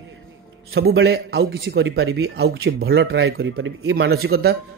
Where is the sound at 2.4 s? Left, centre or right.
Right.